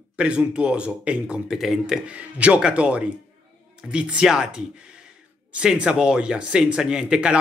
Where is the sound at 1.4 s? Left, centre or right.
Centre.